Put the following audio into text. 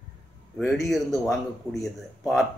வெளியிருந்து வாங்கக்கூடியது. பார்ட்.